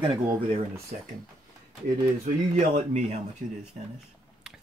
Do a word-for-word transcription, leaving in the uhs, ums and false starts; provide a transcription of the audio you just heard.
Gonna go over there in a second. It is, well, you yell at me how much it is, Dennis.